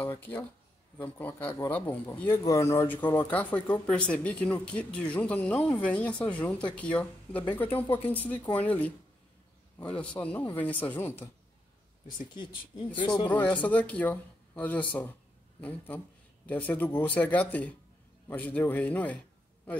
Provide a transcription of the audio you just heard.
Aqui, ó. Vamos colocar agora a bomba. E agora, na hora de colocar, foi que eu percebi que no kit de junta não vem essa junta aqui, ó. Ainda bem que eu tenho um pouquinho de silicone ali. Olha só, não vem essa junta. Esse kit. E sobrou essa daqui, ó. Olha só. Então, deve ser do Gol CHT. Mas de Del Rey não é. Aí.